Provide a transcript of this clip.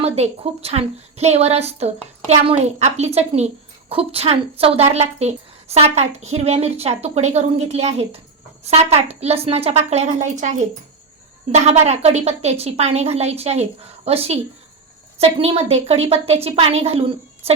मध्ये खूप छान फ्लेवर असतं, त्यामुळे आपली चटणी खूप छान चवदार लागते. 7-8 हिरव्या मिरच्या तुकडे करून घेतले आहेत. 7-8 लसणाच्या पाकळ्या घालायच्या आहेत. 10-12 कढीपत्त्याची पाने घालायची आहेत. अशी चटणीमध्ये कढीपत्त्याची पाने घालून.